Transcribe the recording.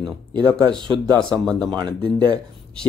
ഇതൊക്കെ ശുദ്ധ അസംബന്ധമാണ്. ഇതിന്റെ